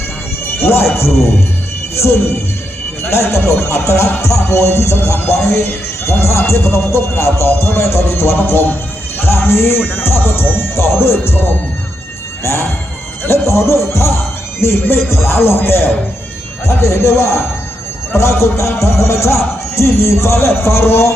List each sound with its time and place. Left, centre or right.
0.4 s music: left
0.9 s speech: left
12.4 s music: left
13.5 s speech: left
14.6 s speech: left
16.6 s speech: left